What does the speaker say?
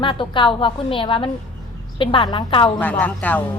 มาตัวเก่าเพราะคุณแม่ว่ามันเป็นบ้านหลังเก่าแม่นบ่ บ้านหลังเก่า